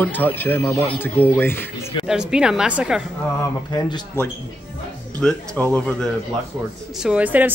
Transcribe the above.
Don't touch him, I want him to go away. There's been a massacre. My pen just like blipped all over the blackboard. So instead of